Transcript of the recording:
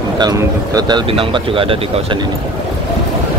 Hotel bintang 4 juga ada di kawasan ini.